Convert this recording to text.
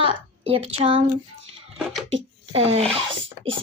Yapacağım bir.